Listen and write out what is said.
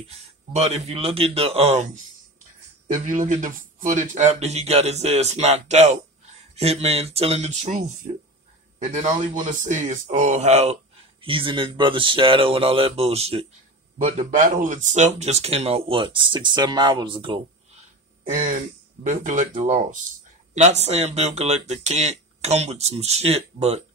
But if you look at the footage after he got his ass knocked out, Hitman's telling the truth. And then all he want to say is, oh, how he's in his brother's shadow and all that bullshit. But the battle itself just came out, what, 6-7 hours ago. And Bill Collector lost. Not saying Bill Collector can't come with some shit, but